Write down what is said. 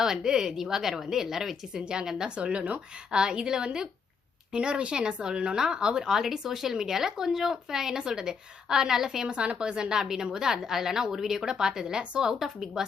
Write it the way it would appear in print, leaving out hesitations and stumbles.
வந்து திவாகர் வந்து எல்லாரும் வச்சு செஞ்சாங்கன்னு தான் சொல்லணும். இதில் வந்து இன்னொரு விஷயம் என்ன சொல்லணும்னா, அவர் ஆல்ரெடி சோஷியல் மீடியாவில் கொஞ்சம் என்ன சொல்கிறது, நல்ல ஃபேமஸான பர்சன் தான் அப்படின்னும் போது அதில் நான் ஒரு வீடியோ கூட பார்த்ததில்ல. So out of Bigg Boss.